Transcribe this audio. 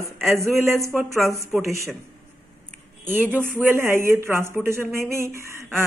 As well as for transportation. ये जो fuel है ये ट्रांसपोर्टेशन में भी।